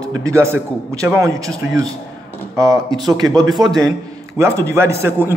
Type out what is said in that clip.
the bigger circle. Whichever one you choose to use, it's okay. But before then, we have to divide the circle.